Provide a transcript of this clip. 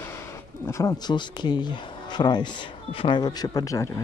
Французский fries. Fry вообще поджаривает.